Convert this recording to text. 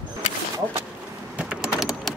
Op.